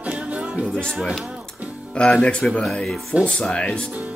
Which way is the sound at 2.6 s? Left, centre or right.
Centre.